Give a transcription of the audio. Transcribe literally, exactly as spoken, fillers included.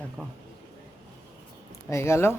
দেখো হয়ে গেল।